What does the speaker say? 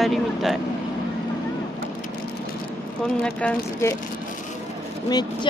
りみたい。こんな感じでめっちゃ。